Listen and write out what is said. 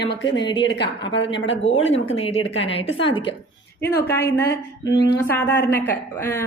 നമുക്ക് നേടിയെടുക്കാം. അപ്പോൾ നമ്മുടെ ഗോൾ നമുക്ക് നേടിയെടുക്കാനായിട്ട് സാധിക്കും. ഇനി നോക്കാം, ഇന്ന് സാധാരണ.